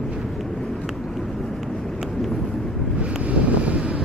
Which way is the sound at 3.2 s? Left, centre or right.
Right.